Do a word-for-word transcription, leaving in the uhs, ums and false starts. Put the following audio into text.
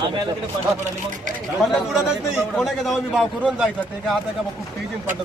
पन्नास उडतच नाही. कोणाच्या जाऊ मी भाव करून जायचं ते काय आता का खूप टेन्शन पन्नास.